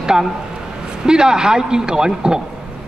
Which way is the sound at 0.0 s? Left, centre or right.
Centre.